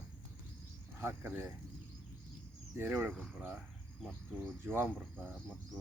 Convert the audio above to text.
ಹಾಕದೆ ಎರೆಹುಳ ಗೊಬ್ಬರ ಮತ್ತು ಜೀವಾಮೃತ ಮತ್ತು.